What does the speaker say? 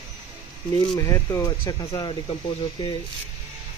नीम है तो अच्छा खासा डिकम्पोज होके।